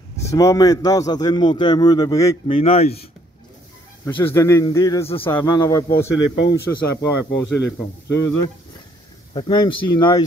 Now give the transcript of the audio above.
Simon, maintenant, c'est en train de monter un mur de briques, mais il neige. Je vais juste donner une idée, là, ça, c'est avant d'avoir passé l'éponge, ça, c'est après avoir passé l'éponge. Ça veut dire? Fait que même s'il neige,